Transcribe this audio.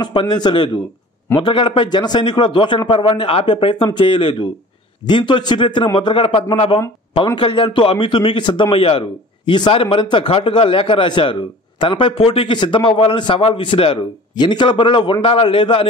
స్పందించలేదు. ముద్రగడపై జన సైనికుల దూషణ పర్వాన్ని ఆపే ప్రయత్నం చేయలేదు. దీంతో చిర్రెత్తిన ముద్రగడ పద్మనాభం పవన్ కళ్యాణ్తో అమీతుమీకి సిద్ధమయ్యారు. ఈసారి మరింత ఘాటుగా లేఖ రాశారు. తనపై పోటీకి సిద్ధమవ్వాలని సవాల్ విసిరారు. ఎన్నికల బరిలో ఉండాలా లేదా అనే